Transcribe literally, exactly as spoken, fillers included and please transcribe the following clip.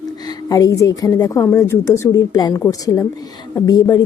আর এই যে এখানে দেখো, আমরা জুতো চুরির প্ল্যান করছিলাম বিয়ে বাড়ি।